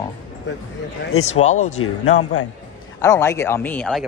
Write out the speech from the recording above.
But you try? It swallowed you. No, I'm fine. I don't like it on me. I like it.